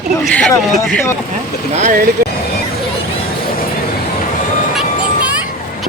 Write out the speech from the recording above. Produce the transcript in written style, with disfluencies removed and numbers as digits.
ನಾ.